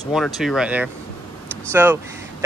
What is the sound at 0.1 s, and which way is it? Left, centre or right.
Speech, centre.